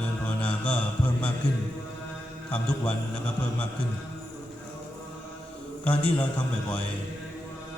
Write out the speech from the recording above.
ริญภาวนาก็เพิ่มมากขึ้น ทำทุกวันแล้วก็เพิ่มมากขึ้น การที่เราทำบ่อยๆ